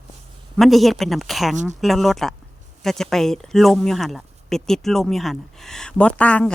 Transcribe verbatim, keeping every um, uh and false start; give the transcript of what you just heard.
มันจะเฮ็ดเป็นน้ำแข็งแล้วรถอะ ก็จะไปลมอยู่หั่นล่ะ ไปติดลมอยู่หั่นบ่ต่าง